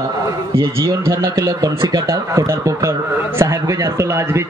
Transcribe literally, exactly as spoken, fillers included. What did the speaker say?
ये जीवन झरना क्लब बंसीकाटा कोटाल पोखर साहेबगंज आसोला आज भी।